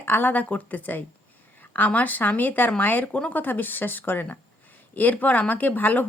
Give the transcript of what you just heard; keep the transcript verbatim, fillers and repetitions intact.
আলাদা করতে চাই। আমার স্বামী তার মায়ের কোনো কথা বিশ্বাস করে না। এরপর আমাকে ভালো।